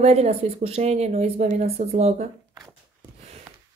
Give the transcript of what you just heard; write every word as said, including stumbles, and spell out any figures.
Uvedi nas u iskušenje, no izbavi nas od zloga.